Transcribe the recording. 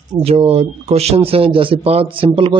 जो क्वेश्चंस हैं, जैसे 5 सिंपल।